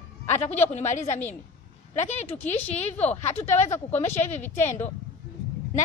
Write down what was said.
Atakuja kunimaliza mimi. Lakini tukiishi hivyo hatutaweza kukomesha hivi vitendo. Na